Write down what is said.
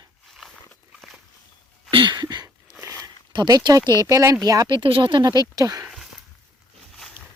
Thầu bé cho chị bé lên bia bé tôi cho tôi nó bé cho.